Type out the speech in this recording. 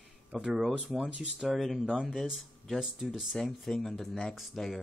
Of the rose. Once you started and done this, just do the same thing on the next layer.